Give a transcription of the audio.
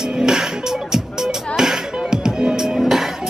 (no speech)